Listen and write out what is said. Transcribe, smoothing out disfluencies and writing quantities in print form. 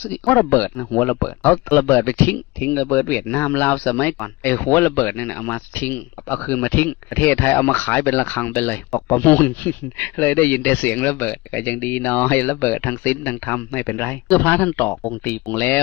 หัวระเบิดนะหัวระเบิดเอาระเบิดไปทิ้งระเบิดเวียดนามลาวสมัยก่อนไอ้หัวระเบิดนั่นนะเอามาทิ้งเอาคืนมาทิ้งประเทศไทยเอามาขายเป็นระฆังไปเลยออกประมูล เลยได้ยินแต่เสียงระเบิดก็ยังดีน้อยระเบิดทางศีลทางธรรมไม่เป็นไรเมื่อพระท่านตอกองค์ตีองแล้ว